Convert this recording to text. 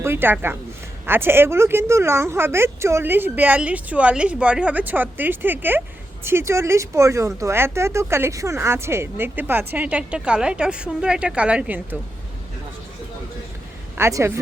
টাকা। আচ্ছা, এগুলো কিন্তু লং হবে 40, 42, 44, বডি হবে 36 থেকে 46 পর্যন্ত। এত এত কালেকশন আছে দেখতে পাচ্ছেন। এটা একটা কালার, এটাও সুন্দর একটা কালার কিন্তু। আচ্ছা।